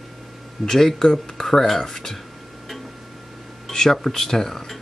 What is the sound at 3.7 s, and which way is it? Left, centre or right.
Speech, centre.